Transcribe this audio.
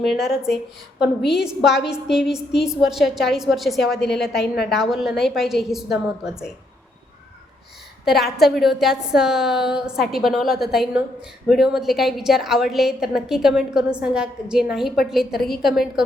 मिळणारच आहे. पण 20, 22, 23, 30 वर्ष, 40 वर्ष सेवा दिलेल्या ताईंना डावललं नाही पाहिजे, हे सुद्धा महत्त्वाचं आहे. तर आजचा व्हिडिओ त्याच साठी बनवला होता ताईंनो. व्हिडिओमधले काही विचार आवडले तर नक्की कमेंट करून सांगा, जे नाही पटले तरीही कमेंट करून.